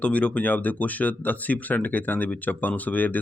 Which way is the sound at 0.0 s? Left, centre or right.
Left.